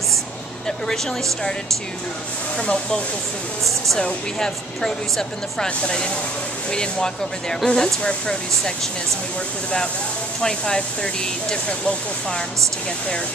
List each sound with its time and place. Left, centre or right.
0.7 s speech: centre
2.5 s speech: left
4.0 s speech: centre
10.4 s speech: centre